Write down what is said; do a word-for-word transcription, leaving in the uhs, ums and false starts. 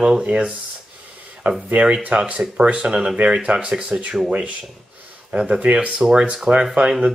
Is a very toxic person in a very toxic situation. Uh, the Three of Swords clarifying the